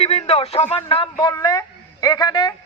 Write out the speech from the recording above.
বৃন্দ সবার নাম বললে এখানে।